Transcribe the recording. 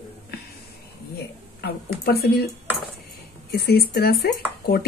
ये अब ऊपर से भी इसे इस तरह से कोटिंग।